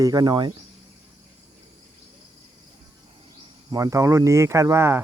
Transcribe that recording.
ก็น้อย หมอนทองรุ่นนี้คาดว่า